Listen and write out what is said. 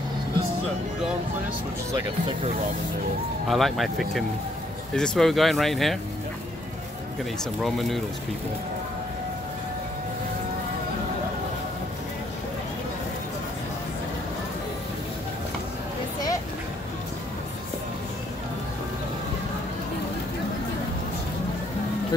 So this is a udon place, which is like a thicker ramen noodle. I like my thickened. Is this where we're going right here? Yep. I'm gonna eat some Roman noodles, people. Is it?